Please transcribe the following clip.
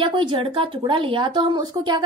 या कोई जड़ का टुकड़ा लिया, तो हम उसको क्या